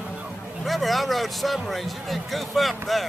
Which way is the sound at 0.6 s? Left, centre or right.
Centre.